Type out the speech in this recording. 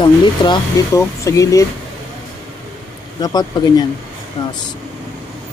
Ang litra dito sa gilid, dapat pa ganyan. Tapos,